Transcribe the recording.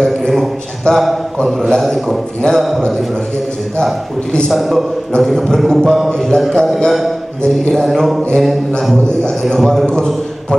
Creemos que ya está controlada y confinada por la tecnología que se está utilizando. Lo que nos preocupa es la carga del grano en las bodegas de los barcos. Por